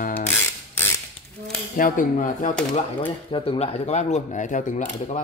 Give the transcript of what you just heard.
Theo từng loại các bác nhé, theo từng loại cho các bác luôn. Đấy, theo từng loại cho các bác.